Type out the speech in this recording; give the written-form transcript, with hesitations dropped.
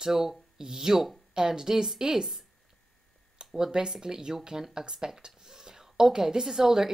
to you. And this is what basically you can expect. Okay, this is all there